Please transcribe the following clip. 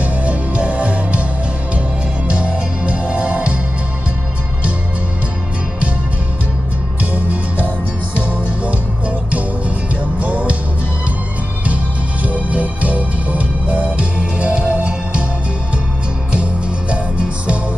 Con tan solo un poco de amor, yo me conformaría. Con tan solo.